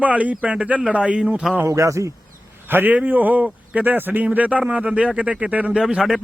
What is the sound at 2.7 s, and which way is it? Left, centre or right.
Speech, right.